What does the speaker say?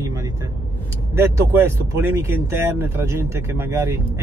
Prima di te. Detto questo, polemiche interne tra gente che magari è